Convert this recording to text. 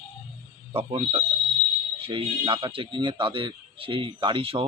তখন সেই নাকা চেকিংয়ে তাদের সেই গাড়িসহ।